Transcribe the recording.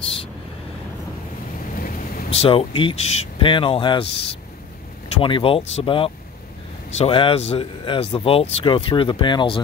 So each panel has 20 volts about. So as the volts go through the panels.